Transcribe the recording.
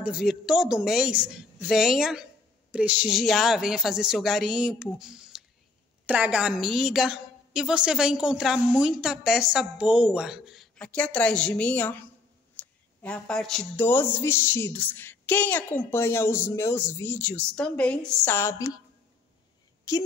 Vir todo mês, venha prestigiar, venha fazer seu garimpo, traga a amiga e você vai encontrar muita peça boa. Aqui atrás de mim, ó, é a parte dos vestidos. Quem acompanha os meus vídeos também sabe que